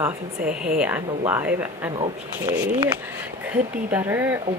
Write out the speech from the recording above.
Off and say, hey, I'm alive, I'm okay. Could be better.